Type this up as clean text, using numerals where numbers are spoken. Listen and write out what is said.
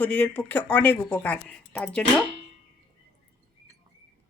শরীরের পক্ষে অনেক উপকার, তার জন্য।